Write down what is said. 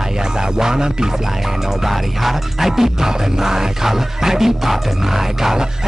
As I wanna be flying, nobody hotter. I be popping my collar, I be popping my collar.